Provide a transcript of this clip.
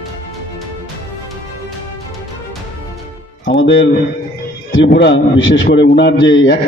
আমাদের ত্রিপুরা, বিশেষ করে উনার যে এক